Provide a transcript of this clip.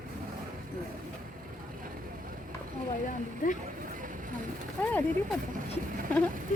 Mobile on.